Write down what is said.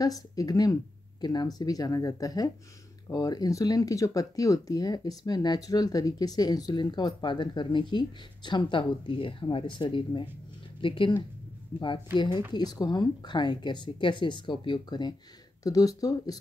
इग्निम के नाम से भी जाना जाता है। और इंसुलिन की जो पत्ती होती है इसमें नेचुरल तरीके से इंसुलिन का उत्पादन करने की क्षमता होती है हमारे शरीर में। लेकिन बात यह है कि इसको हम खाएं कैसे, कैसे इसका उपयोग करें। तो दोस्तों, इस